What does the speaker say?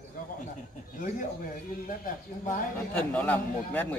Gọi là giới thiệu về nét đẹp Yên Bái. Thân nó là 1m10.